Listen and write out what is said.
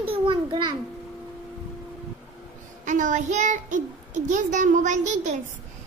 1 gram. And over here it gives the mobile details.